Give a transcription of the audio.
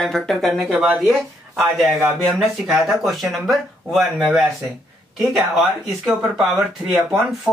Factor करने के बाद ये आ जाएगा। अभी हमने सिखाया था क्वेश्चन नंबर 1 में वैसे, ठीक है। और इसके ऊपर पावर 3/4।